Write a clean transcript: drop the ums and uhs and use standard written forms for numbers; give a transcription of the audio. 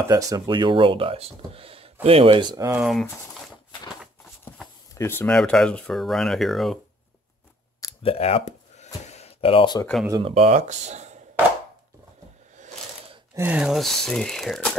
That simple. You'll roll dice. But anyways, here's some advertisements for RhinoHero, the app. That also comes in the box. And let's see here.